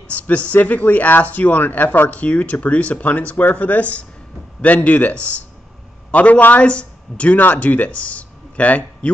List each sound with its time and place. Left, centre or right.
0.1 s speech: left
7.3 s speech: left